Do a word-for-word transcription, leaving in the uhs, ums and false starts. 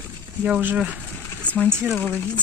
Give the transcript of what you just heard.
Я уже смонтировала видео.